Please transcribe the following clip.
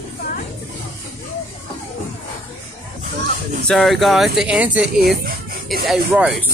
So guys, the answer is it's a roast.